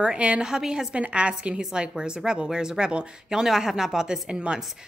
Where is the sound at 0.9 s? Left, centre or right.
Right.